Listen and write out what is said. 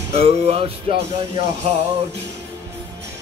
Oh, I'm stuck on your heart.